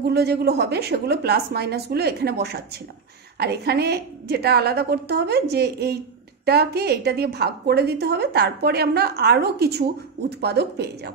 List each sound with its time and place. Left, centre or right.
0.0 s a woman's voice: right